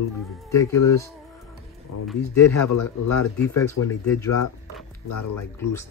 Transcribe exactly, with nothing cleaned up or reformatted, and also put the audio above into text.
ridiculous. Um, these did have a, a lot of defects when they did drop. A lot of like glue.